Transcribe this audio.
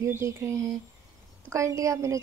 Video देख रहे हैं तो काइंडली आप मेरा।